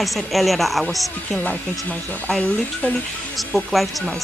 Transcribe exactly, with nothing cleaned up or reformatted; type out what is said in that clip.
I said earlier that I was speaking life into myself. I literally spoke life to myself.